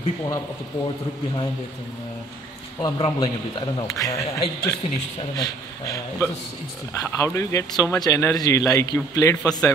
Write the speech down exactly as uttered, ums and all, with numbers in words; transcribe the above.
B pawn up, up the board, rook behind it, and uh, well, I'm rambling a bit. I don't know. Uh, I just finished. I don't know. Uh, it's just instinct. How do you get so much energy? Like you played for seven.